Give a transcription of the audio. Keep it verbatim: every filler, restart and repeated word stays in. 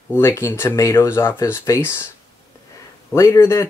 licking tomatoes off his face. Later that